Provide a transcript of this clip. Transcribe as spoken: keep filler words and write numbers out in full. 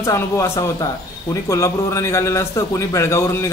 अनुभव असा होता, कोणी कोल्हापूरवरून निघालेलं असतं, कोणी बेळगाववरून.